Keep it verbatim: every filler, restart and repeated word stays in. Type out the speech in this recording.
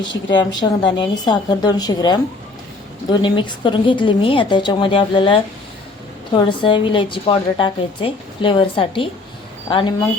दोनशे ग्रॅम शेंगदाणे आणि साखर दोनशे ग्रॅम दोन्ही मिक्स करून घेतली मी. आता याच्यामध्ये आपल्याला थोडंसं विलायची पावडर टाकायचे फ्लेवरसाठी आणि मग.